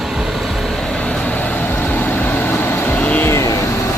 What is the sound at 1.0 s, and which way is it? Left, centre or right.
Vehicle, left.